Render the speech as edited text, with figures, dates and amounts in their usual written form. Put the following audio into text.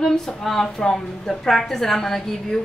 From the practice that I'm going to give you.